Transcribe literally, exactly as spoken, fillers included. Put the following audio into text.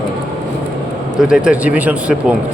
Tutaj też dziewięćdziesiąt trzy punkty.